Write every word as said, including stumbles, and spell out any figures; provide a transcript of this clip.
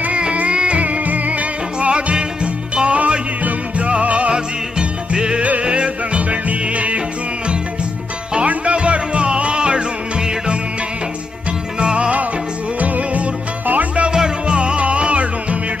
அது ஆயிரம் ஜாதி வேதங்கள் நீக்கும் ஆண்டவர் வாழும் இடம் நாகூர், ஆண்டவர் வாழும் இடம்.